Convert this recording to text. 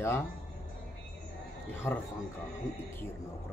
A, i har vangka hung i kir nawk